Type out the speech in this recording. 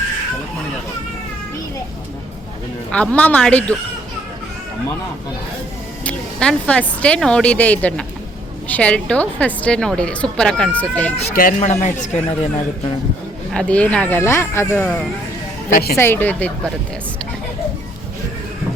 ಅಮ್ಮ ಮಾಡಿದ್ದು. ನಾನು ಫಸ್ಟೇ ನೋಡಿದೆ ಇದನ್ನು, ಶರ್ಟು ಫಸ್ಟೇ ನೋಡಿದೆ, ಸೂಪರಾಗಿ ಕಾಣಿಸುತ್ತೆ ಅಂತ. ಸ್ಕ್ಯಾನ್ ಮಾಡಮ್ಮ, ಇದು ಸ್ಕ್ಯಾನರ್ ಏನಾಗುತ್ತೆ ನೋಡೋಣ. ಅದೇನಾಗಲ್ಲ, ಅದು ವೆಬ್ಸೈಟ್ ಇದು ಬರುತ್ತೆ ಅಷ್ಟೆ.